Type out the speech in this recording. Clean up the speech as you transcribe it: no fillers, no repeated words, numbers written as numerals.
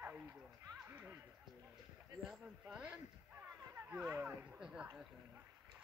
How you doing? Good. You having fun? Good.